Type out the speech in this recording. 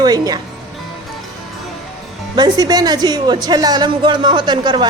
હોય ત્યાં. બંસીબેન, હજી છેલ્લા લંબગોળમાં હોતન કરવા.